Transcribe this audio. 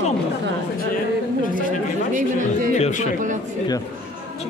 Pierwszy.